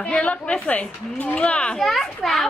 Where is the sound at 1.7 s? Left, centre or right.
Centre.